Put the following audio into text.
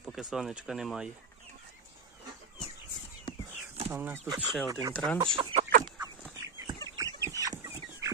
Поки сонечка немає. А в нас тут ще один транш.